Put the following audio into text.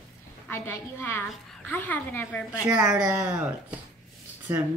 I bet you have. I haven't ever, but... Shout out to